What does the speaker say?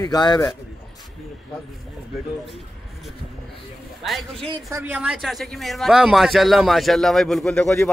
गायब है भाई खुशी सभी हमारे चाचा की मेहरबानी। वाह माशाल्लाह माशाल्लाह भाई, बिल्कुल। देखो जी।